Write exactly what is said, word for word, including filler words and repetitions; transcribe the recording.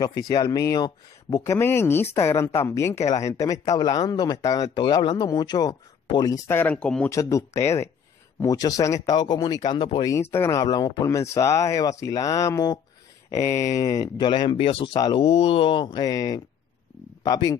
Oficial mío. Búsquenme en Instagram también, que la gente me está hablando, me está, estoy hablando mucho por Instagram con muchos de ustedes. Muchos se han estado comunicando por Instagram, hablamos por mensaje, vacilamos. Eh, yo les envío sus saludos. Eh, papi,